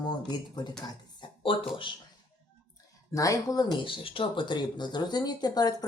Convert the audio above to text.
Відволікатися. Отож, найголовніше, що потрібно зрозуміти перед